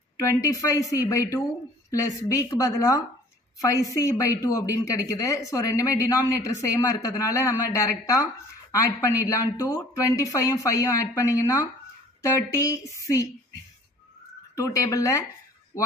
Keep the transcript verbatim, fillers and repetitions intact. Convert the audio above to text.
Twenty five c by two plus பிக்கு பதிலாக five C by two அப்படின்னு கிடைக்குது. ஸோ ரெண்டுமே டினாமினேட்டர் சேமாக இருக்கிறதுனால நம்ம டேரெக்டாக ஆட் பண்ணிடலாம். டூ டுவெண்ட்டி ஃபைவும் ஃபைவும் ஆட் பண்ணிங்கன்னா thirty C. Two டேபிளில்.